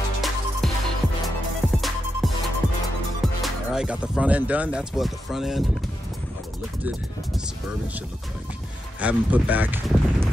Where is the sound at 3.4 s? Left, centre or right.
Centre.